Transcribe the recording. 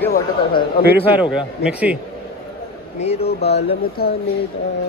Water purifier हो गया। Mixie. मेरो बालम थानेदार।